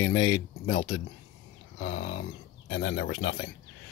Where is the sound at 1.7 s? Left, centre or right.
Left.